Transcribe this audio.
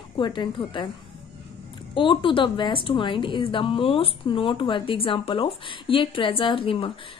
Quadrant होता है। Ode to the West Wind is the most noteworthy example of ये treasure Rima.